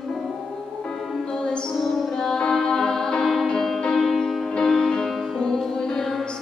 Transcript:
Mundo de sombra. Julián.